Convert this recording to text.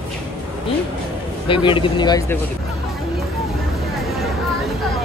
भाई भीड़ कितनी गाइस देखो।